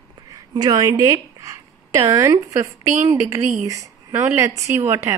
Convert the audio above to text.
Joined it, turn 15 degrees. Now let's see what happens.